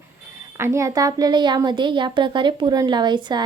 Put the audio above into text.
आणि आता आपल्याला यामध्ये या प्रकारे पुरण लावायचं आहे.